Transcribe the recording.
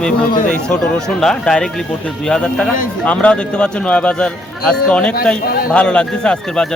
পড়তেছে এই ছোট রসুনটা ডাইরেক্টলি পড়তেছে 2000 টাকা। আমরাও দেখতে পাচ্ছি নয়াবাজার আজকে অনেকটাই ভালো লাগতেছে আজকের বাজার।